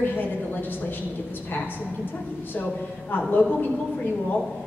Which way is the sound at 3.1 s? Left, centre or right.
Left.